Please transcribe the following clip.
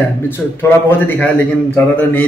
थोड़ा बहुत ही दिखाया, लेकिन ज़्यादातर नहीं।